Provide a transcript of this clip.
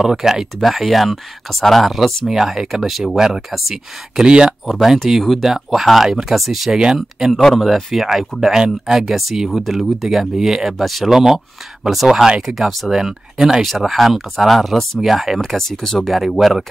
Wararka ay tibaaxayaan khasaaraha rasmiga ah ee ka dhashay weerarkaasi. Keliya warbaahinta Yuhuudda waxa ay markaasi sheegeen in dhowr madaafiic ay ku dhaceen aaggaasi Yuhuudda lagu degaameeyey ee Batshelomo, balse waxa ay ka gaabsadeen in ay sharaxaan khasaaraha rasmiga ah ee markaasi kasoo gaaray weerarka.